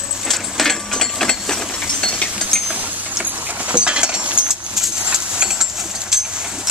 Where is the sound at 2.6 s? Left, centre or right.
Right.